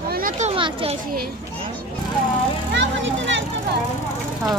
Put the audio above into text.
ना तो मागच्या वर्षी. आपण इथून आलतो का? हो.